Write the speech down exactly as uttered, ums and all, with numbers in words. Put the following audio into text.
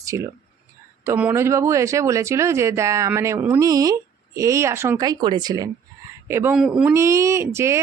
এসেছিলো। তো মনোজবাবু এসে বলেছিল যে মানে উনি এই আশঙ্কাই করেছিলেন এবং উনি যে।